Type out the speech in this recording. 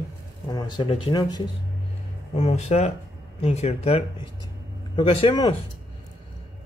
Vamos a hacer la echinopsis. Vamos a injertar este. Lo que hacemos.